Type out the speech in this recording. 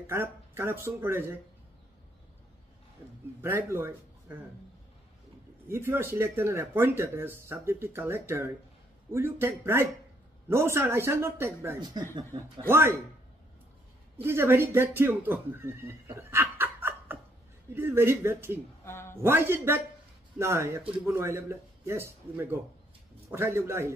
Corruption কৰে যে, ব্ৰাইব লয়। If you are selected and appointed as sub deputy collector, will you take bribe? No, sir, I shall not take bribe. Why? It is a very bad thing. It is very bad thing. Why is it bad? নাই, একো দিব নোৱাৰিলে বোলে, "Yes, you may go." পঠাই দিলে বোলে, আহিলে।